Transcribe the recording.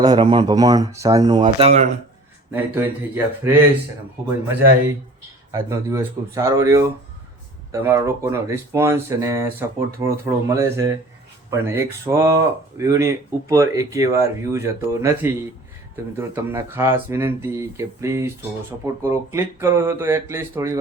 રમણ ભમણ, સાંજનું વાતાવરણ, નહીં તો થઈ ગયા ફ્રેશ અને ખૂબ જ મજા આવી. આજનો દિવસ ખૂબ સારો રહ્યો. તમારા લોકોનો રિસ્પોન્સ અને સપોર્ટ થોડો થોડો મળે છે, પણ 100 વ્યૂની ઉપર એકે વાર વ્યૂ જતો નથી. તો મિત્રો, તમને ખાસ વિનંતી કે પ્લીઝ થોડો સપોર્ટ કરો. ક્લિક કરો છો તો એટલીસ્ટ થોડી.